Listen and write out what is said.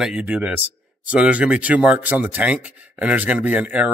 That you do this. So there's going to be two marks on the tank, and there's going to be an arrow.